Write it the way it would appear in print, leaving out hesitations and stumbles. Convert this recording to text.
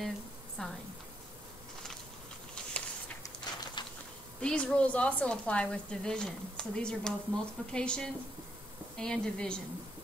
Sign. These rules also apply with division. So these are both multiplication and division.